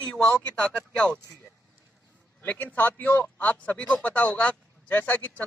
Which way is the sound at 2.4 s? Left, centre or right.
Centre.